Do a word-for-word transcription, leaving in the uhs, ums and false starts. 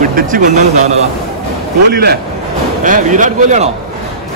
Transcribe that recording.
പിടിച്ച് കൊണ്ടുവന്ന സാധനം അതാ. കോഹ്ലി അല്ലേ? ഏ വിരാട് കോഹ്ലിയാണോ?